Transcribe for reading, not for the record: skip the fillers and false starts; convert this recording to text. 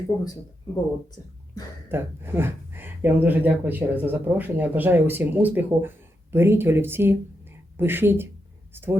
Якогось от болотця. Так. Я вам дуже дякую ще раз за запрошення. Бажаю усім успіху. Беріть олівці, пишіть, створюйте.